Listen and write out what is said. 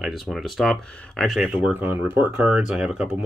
I just wanted to stop. I actually have to work on report cards. I have a couple more.